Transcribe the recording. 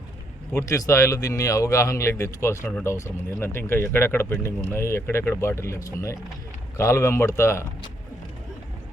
పూర్తి స్థాయిలో దీన్ని అవగాహనలోకి తెచ్చుకోవాల్సినటువంటి అవసరం ఉంది. ఏంటంటే ఇంకా ఎక్కడెక్కడ పెండింగ్ ఉన్నాయి, ఎక్కడెక్కడ బాటిల్ నెక్స్ ఉన్నాయి, కాలు వెంబడతా.